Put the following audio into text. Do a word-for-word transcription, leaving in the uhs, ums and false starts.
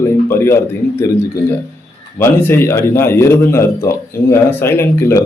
பரிகாரத்தையும் தெரிஞ்சுக்குங்க. வனிசை அப்படின்னா எருதுன்னு அர்த்தம். இவங்க சைலண்ட் கில்லர்.